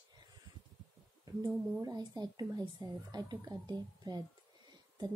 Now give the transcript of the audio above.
No more, I said to myself. I took a deep breath. The